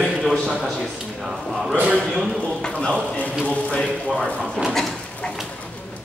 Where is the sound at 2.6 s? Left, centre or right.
Left.